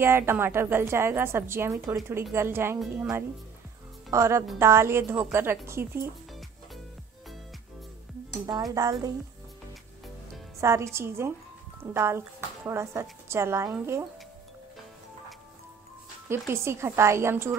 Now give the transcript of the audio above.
है, टमाटर गल जाएगा, सब्जियां भी थोड़ी थोड़ी गल जाएंगी हमारी। और अब दाल ये धोकर रखी थी, दाल डाल दी सारी चीज़ें। दाल थोड़ा सा चलाएंगे। ये पिसी खटाई अमचूर।